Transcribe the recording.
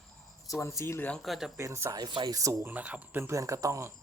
ส่วนสีเหลืองก็จะเป็นสายไฟสูงนะครับ เพื่อนๆก็ต้อง